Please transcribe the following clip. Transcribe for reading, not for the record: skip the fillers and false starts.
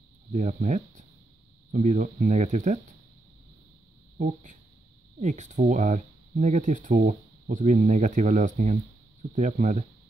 Delat med 1, som blir då negativt 1. Och x2 är negativt 2 och så blir den negativa lösningen subtraherat med.